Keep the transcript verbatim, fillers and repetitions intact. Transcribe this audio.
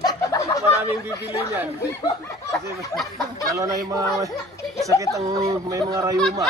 Maraming bibili niyan. Kasi lalo na yung mga sakit ang may mga rayuma.